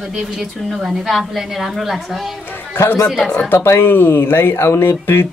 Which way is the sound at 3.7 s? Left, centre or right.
Left.